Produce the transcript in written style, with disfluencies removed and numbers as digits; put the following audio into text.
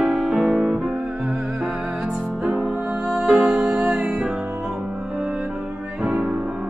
Birds fly over the rainbow.